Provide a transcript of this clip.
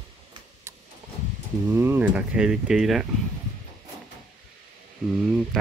Này là cây đó.